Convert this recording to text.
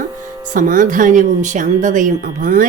സമാധാനവും ശാന്തതയും അപാര.